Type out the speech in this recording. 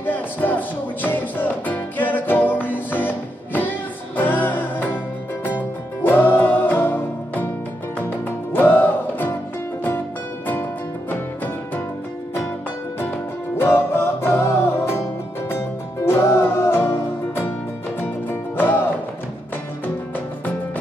That stuff, so we changed the categories in his mind. Whoa, whoa, whoa, whoa, whoa, whoa.